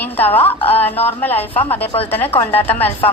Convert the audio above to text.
തവ, normal അൽഫാം, അതേപോലെ തന്നെ കൊണ്ടാട്ടം അൽഫാം.